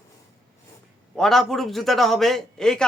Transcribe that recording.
Waterproof জুতাটা হবে। এই।